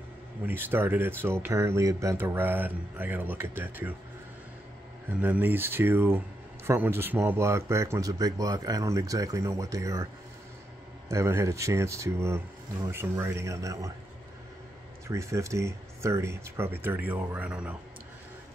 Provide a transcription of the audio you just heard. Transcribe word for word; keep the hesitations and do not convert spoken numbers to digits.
When he started it, so apparently it bent a rod, and I gotta look at that too. And then these two, front one's a small block, back one's a big block. I don't exactly know what they are. I haven't had a chance to, uh, well, there's some writing on that one. three fifty, thirty. It's probably thirty over, I don't know.